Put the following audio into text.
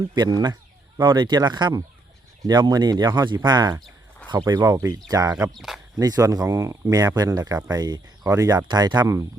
เป็นนะเว้าได้เทียละคำ เดี๋ยวมื้อนี้เดี๋ยวเฮาสิพาเข้าไปเว้าไปจากับในส่วนของแม่เพิ่นแล้วก็ไปขออนุญาตถ่ายทำ